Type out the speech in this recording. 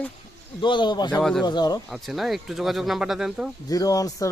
দেওয়া যাবে, বাসা গরু দেওয়া যাবে। আছে আরো। আছে না? একটু যোগাযোগ নাম্বারটা দেন তো। 017।